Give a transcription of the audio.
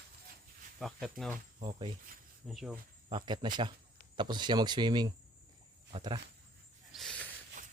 Bakit no? Okay. Medyo. Paket na siya. Tapos na siya mag-swimming. O, tara.